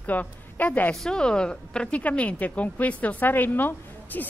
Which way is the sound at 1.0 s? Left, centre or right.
Centre.